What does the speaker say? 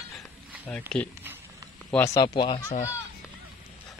Lagi puasa-puasa.